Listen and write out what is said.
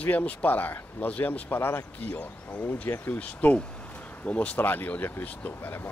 Viemos parar. Nós viemos parar aqui, ó. Onde é que eu estou? Vou mostrar ali onde é que eu estou, galera.